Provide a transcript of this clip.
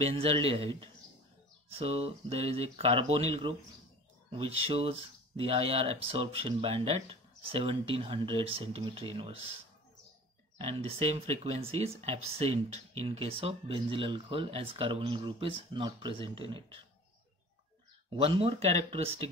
Benzaldehyde. So there is a carbonyl group which shows the IR absorption band at 1700 centimeter inverse, and the same frequency is absent in case of benzyl alcohol as carbonyl group is not present in it. One more characteristic